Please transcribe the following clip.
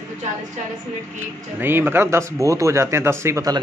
तो 40-40 minute cake चलता है। नहीं, मैं कह रहा हूँ 10 बहुत हो जाते हैं, 10 से ही पता लग।